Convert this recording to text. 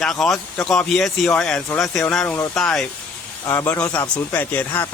จากหจก PSC Oil and Solar Cell หน้าโรงเรียนใต้ เบอร์โทรศัพท์ 087 5